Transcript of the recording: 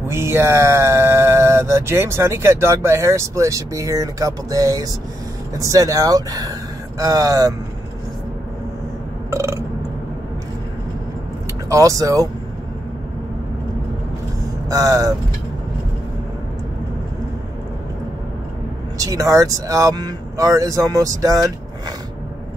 The James Honeycutt Dog by Hair split should be here in a couple days and sent out. Also, Cheating Hearts album art is almost done.